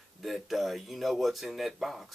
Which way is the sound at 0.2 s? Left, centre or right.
Centre.